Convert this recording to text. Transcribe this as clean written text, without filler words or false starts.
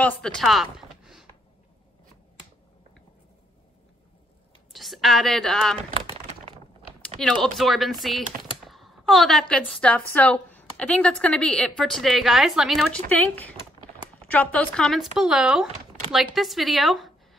Across the top. Just added, you know, absorbency, all of that good stuff. So I think that's going to be it for today, guys. Let me know what you think. Drop those comments below. Like this video.